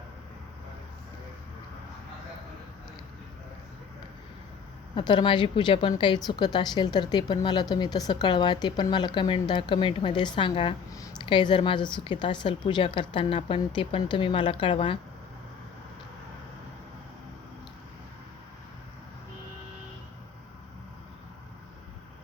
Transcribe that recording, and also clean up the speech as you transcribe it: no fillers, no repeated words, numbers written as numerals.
तर माझी पूजा पण काही चुकत असेल तर ते पण मला तुम्ही तसं कळवा, ते पण मला कमेंटमध्ये सांगा. काही जर माझं चुकीत असेल पूजा करताना पण ते पण तुम्ही मला कळवा.